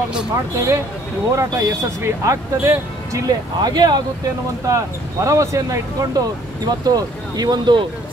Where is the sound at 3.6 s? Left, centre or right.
Right.